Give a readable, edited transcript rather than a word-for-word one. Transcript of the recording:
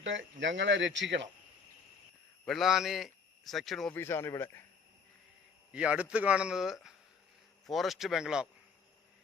ഞങ്ങളെ രക്ഷിക്കണം. വെള്ളാനി സെക്ഷൻ ഓഫീസാണ് ഇവിടെ. ഈ അടുത്ത് കാണുന്നത് ഫോറസ്റ്റ് ബംഗ്ലാവ്.